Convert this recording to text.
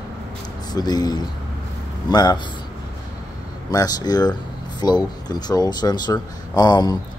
For the MAF, mass air flow control sensor.